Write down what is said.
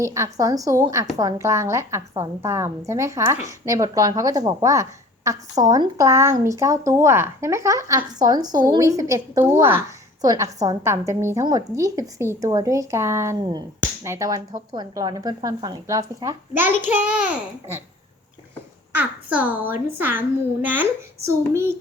อักษรสูง อักษรกลางและอักษรต่ำใช่ไหมคะ ในบทกลอนเขาก็จะบอกว่า อักษรกลางมี 9 ตัวใช่ไหมคะ อักษรสูงมี 11 ตัว ส่วนอักษรต่ำจะมีทั้งหมด 24 ตัวด้วยกัน ไหนตะวันทบทวนกลอนให้เพื่อนๆฟังอีกรอบสิคะ ได้เลยค่ะ อักษรสามหมู่นั้นสูงมี